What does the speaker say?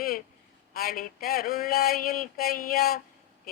அளித்தருளாயில் கையா.